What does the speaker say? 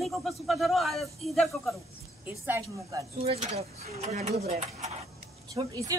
को ऊपर सुपर धरो, इधर को करो, इस साइड मुंह कर, सूरज की तरफ डूब रहा है। छोट इसी।